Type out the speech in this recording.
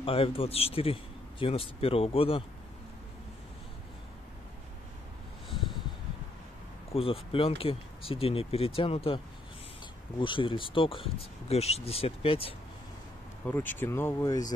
АФ-24 91 года. Кузов пленки, сиденье перетянуто, глушитель сток, Г-65, ручки новые.